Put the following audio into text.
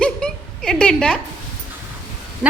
ಎಡ್ಡೆಂಡ.